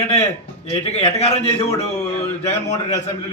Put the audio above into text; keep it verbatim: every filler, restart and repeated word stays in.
అంటే ఎట ఎటకారం చేసేవాడు జగన్మోహన్ రెడ్డి అసెంబ్లీలో.